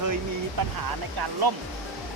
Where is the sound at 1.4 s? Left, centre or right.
Right.